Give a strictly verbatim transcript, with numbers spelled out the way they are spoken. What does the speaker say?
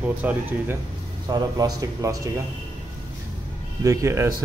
बहुत सारी चीज़ है, सारा प्लास्टिक प्लास्टिक है। देखिए ऐसे।